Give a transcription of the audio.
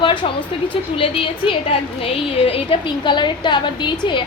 আবার সমস্ত কিছু তুলে দিয়েছি। এটা পিঙ্ক কালারেরটা আবার দিয়েছি।